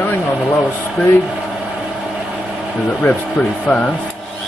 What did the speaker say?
Going on the lowest speed, because it revs pretty fast.